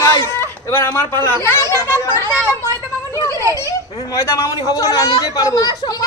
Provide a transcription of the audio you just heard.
এবার আমার পালা। ময়দা মামুনি হবো না, নিজে পারবো।